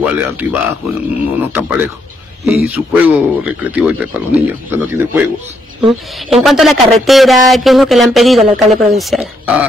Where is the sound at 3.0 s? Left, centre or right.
Centre.